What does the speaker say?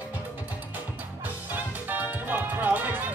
Come on, crowd, make some